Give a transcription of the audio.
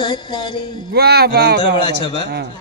तारे। वाह वाह वाह। अंतरा बड़ा अच्छा बा। हाँ।